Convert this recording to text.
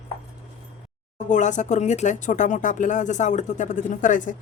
गोळा असा करून घेतला आहे, छोटा मोठा आपल्याला जसा आवडतो त्या पद्धतीनं करायचं आहे.